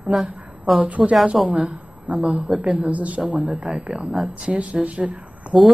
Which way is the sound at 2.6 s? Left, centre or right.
Right.